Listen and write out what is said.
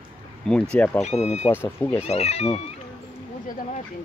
Munții aia pe acolo nu poate să fugă sau nu? Fuge de la.